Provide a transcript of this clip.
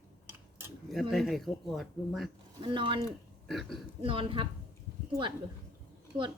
อย่าไปให้เขากอดลูกมา มันนอน นอนทับทวดอยู่ทวด